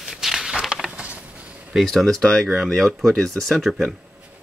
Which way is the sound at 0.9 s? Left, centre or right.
Right.